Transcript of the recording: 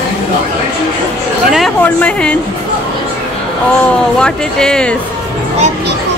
Can I hold my hand? Oh, what it is?